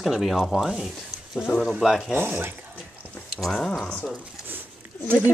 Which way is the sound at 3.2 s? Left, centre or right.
Centre.